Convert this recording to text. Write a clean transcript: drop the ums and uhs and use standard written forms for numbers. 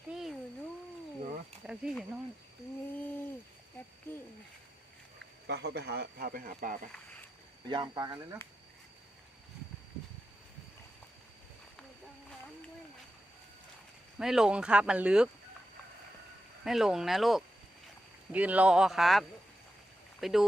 ที่อยู่นู่น เนาะ แล้วที่อยู่โน่น นี่แป๊บกี้นะ ปลาเขาไปหาพาไปหาปลาไปพยายามปลากันเลยนะ อยู่ตรงน้ำด้วยนะ ไม่ลงครับมันลึก ไม่ลงนะลูก ยืนรอครับ ไปดู